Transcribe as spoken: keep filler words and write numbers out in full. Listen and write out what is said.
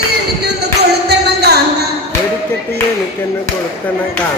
എനിക്കൊന്ന് കൊളുത്തണം കാന്ത. വെടിക്കെട്ട് എനിക്കൊന്ന് കൊളുത്തണം.